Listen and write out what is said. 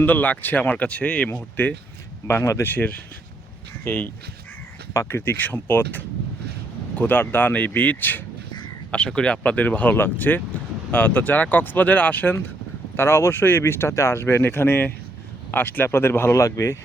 সুন্দর লাগছে আমার কাছে এই মুহূর্তে বাংলাদেশের এই প্রাকৃতিক সম্পদ, খোদার দান এই বিচ। আশা করি আপনাদের ভালো লাগছে। তো যারা কক্সবাজারে আসেন তারা অবশ্যই এই বিচটাতে আসবেন, এখানে আসলে আপনাদের ভালো লাগবে।